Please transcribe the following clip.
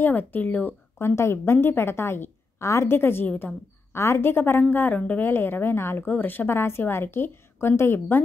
ఒత్తిళ్లు కొంత ఇబ్బంది పెడతాయి. ఆర్థిక జీవితం. ఆర్థిక పరంగా 2024 వృషభ రాశి వారికి కొంత ఇబ్బంది.